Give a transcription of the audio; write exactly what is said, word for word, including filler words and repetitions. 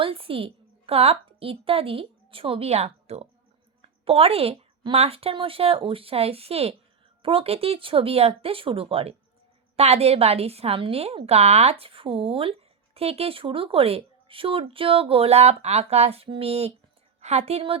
কলসি, কাপ ইত্যাদি ছবি আঁকত। পরে মাস্টারমশাইয়ের উৎসাহে সে প্রকৃতির ছবি আঁকতে শুরু করে। তাদের বাড়ির সামনে গাছ, ফুল থেকে শুরু করে সূর্য, গোলাপ, আকাশ, মেঘ, হাতির মতো।